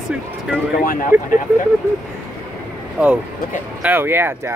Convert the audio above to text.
Can we go on that one after? Oh. Look at. Oh yeah, Dad.